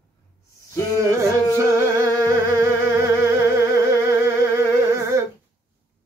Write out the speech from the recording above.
Սև, սև։